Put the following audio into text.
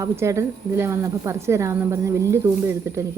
ബാബുച്ചേട്ടൻ ഇതിലെ വന്നപ്പോൾ പറിച്ചു തരാമെന്നും പറഞ്ഞ് വലിയ തൂമ്പ എടുത്തിട്ട് എനിക്ക്.